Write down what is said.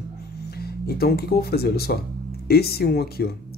Então, o que que eu vou fazer? Olha só. Esse 1 aqui, ó.